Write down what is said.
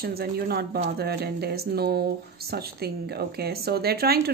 And you're not bothered, and there's no such thing. Okay, so they're trying to